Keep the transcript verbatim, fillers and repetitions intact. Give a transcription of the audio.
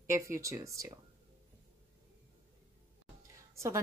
if you choose to. So the